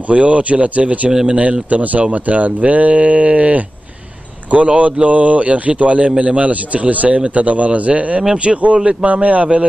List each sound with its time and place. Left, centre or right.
0.1 s a man's voice: right
1.2 s speech: right
1.7 s a man's voice: right
8.5 s speech: right
9.0 s a man's voice: right